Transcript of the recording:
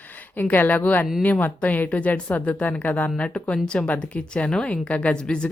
ఇంకా ఎలాగో అన్నీ మొత్తం A to Z సర్దుతాను కదా అన్నట్టు కొంచెం బతికిచ్చాను. ఇంకా గజిబిజి.